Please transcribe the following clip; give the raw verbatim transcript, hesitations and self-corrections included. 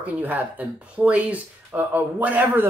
You have employees, uh, or whatever the